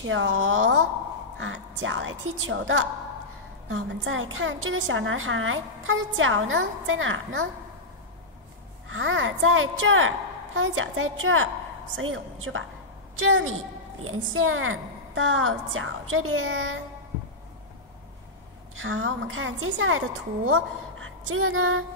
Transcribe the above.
球啊，脚来踢球的。那我们再来看这个小男孩，他的脚呢在哪呢？啊，在这儿，他的脚在这儿，所以我们就把这里连线到脚这边。好，我们看接下来的图啊，这个呢。